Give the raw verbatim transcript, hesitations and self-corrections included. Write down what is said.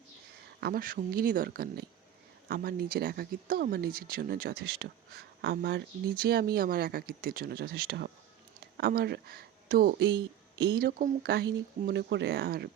আমার সঙ্গীরই দরকার নেই, আমার নিজের একাকিত্ব আমার নিজের জন্য যথেষ্ট, আমার নিজে আমি আমার একাকিত্বের জন্য যথেষ্ট হব। আমার তো এই এই রকম কাহিনী মনে করে আর।